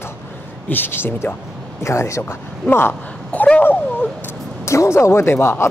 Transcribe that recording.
と意識してみてはいかがでしょうか。まあこれを基本さえ覚えてれば、あ